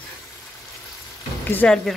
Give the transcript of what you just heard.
Güzel bir